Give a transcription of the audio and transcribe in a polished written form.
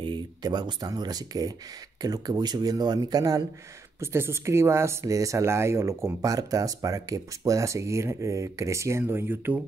Te va gustando ahora sí que lo que voy subiendo a mi canal, pues te suscribas, le des a like o lo compartas para que pues pueda seguir creciendo en YouTube.